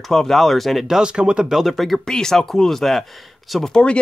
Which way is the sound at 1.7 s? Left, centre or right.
Centre.